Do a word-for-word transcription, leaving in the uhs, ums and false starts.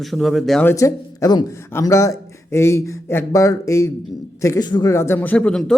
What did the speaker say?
সুন্দরভাবে দেওয়া হয়েছে। এবং আমরা এই একবার এই থেকে শুরু করে রাজামশাই পর্যন্ত।